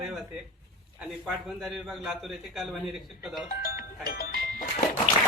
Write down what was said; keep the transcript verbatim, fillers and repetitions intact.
रहिवासी आहे आणि पाटबंधारे विभाग लातूर येथे कालवा निरीक्षक पदावर आहे.